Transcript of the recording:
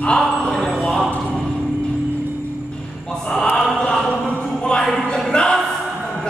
Aku hanya waktu. Masa lalu telah membentuk pola hidup yang keras.